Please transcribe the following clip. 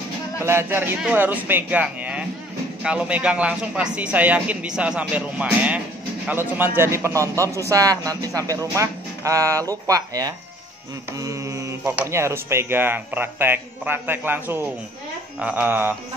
Belajar itu harus pegang ya. Kalau megang langsung pasti saya yakin bisa sampai rumah ya. Kalau cuma jadi penonton susah, nanti sampai rumah lupa ya. Pokoknya harus pegang, praktek, praktek langsung.